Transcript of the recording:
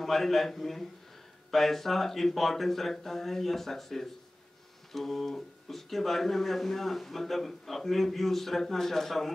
हमारे लाइफ में पैसा इम्पोर्टेंस रखता है या सक्सेस, तो उसके बारे में मैं अपना मतलब अपने व्यूज रखना चाहता हूँ।